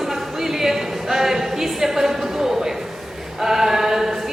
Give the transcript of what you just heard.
На хвилі після перебудови.